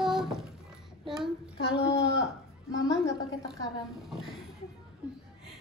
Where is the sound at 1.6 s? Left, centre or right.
Left.